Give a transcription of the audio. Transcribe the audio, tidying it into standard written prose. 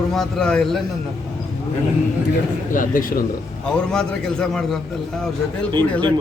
ಮಾತ್ರ ಎಲ್ಲ ನನ್ನ ಇಲ್ಲ, ಅಧ್ಯಕ್ಷರು ಅಂದರು. ಅವ್ರು ಮಾತ್ರ ಕೆಲಸ ಮಾಡಿದ್ರು ಅಂತಲ್ಲ, ಅವ್ರ ಜೊತೆಲಿ ಕೂಡ ಎಲ್ಲ.